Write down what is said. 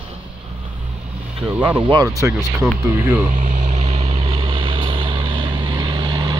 Okay, a lot of water tankers come through here.